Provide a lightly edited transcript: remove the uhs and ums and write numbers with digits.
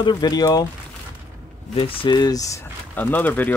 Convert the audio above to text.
Another video. This is another video.